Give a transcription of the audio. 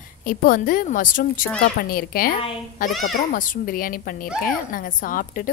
இப்போ வந்து மஷ்ரூம் சுக்கா பண்ணியிருக்கேன். அதுக்கப்புறம் மஷ்ரூம் பிரியாணி பண்ணியிருக்கேன். நாங்கள் சாப்பிட்டுட்டு.